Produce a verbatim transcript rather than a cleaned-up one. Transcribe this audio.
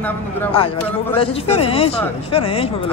Ah, mas Mobile Legends é diferente, é diferente Mobile.